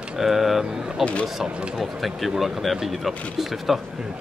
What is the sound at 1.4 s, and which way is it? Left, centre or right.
Speech, centre.